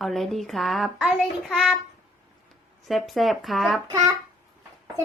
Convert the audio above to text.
เอาอะไรดีครับ เอาเลยดีครับ แซบๆครับ ครับ